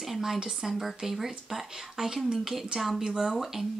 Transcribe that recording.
In my December favorites, but I can link it down below and